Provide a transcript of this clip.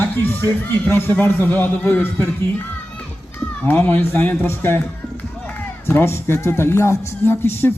Jaki szybki, proszę bardzo, wyładowują szpyrki. O, moim zdaniem troszkę tutaj, jaki szybki.